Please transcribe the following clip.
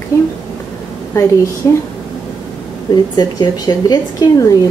Крем, орехи. В рецепте вообще грецкие, но я